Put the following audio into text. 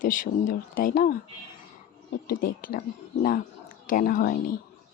তো সুন্দর, তাই না? একটু দেখলাম, না কেনা হয়নি।